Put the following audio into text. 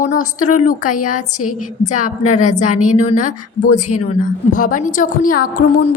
অস্ত্র লুকাইয়া আছে যা আপনারা জানেনও না, বোঝেনও না। ভবানী যখনই আক্রমণ।